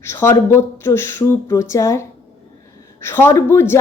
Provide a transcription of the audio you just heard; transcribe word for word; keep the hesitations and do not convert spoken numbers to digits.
সর্বত্র সুপ্রচার, সর্ব।